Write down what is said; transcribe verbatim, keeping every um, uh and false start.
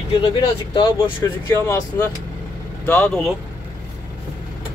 Videoda birazcık daha boş gözüküyor ama aslında daha dolu.